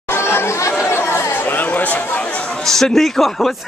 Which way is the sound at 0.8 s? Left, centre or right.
Left.